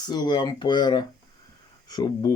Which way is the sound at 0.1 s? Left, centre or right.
Centre.